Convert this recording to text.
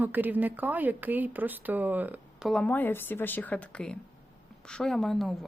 Керівника, який просто поламає всі ваші хатки. Що я маю на увазі?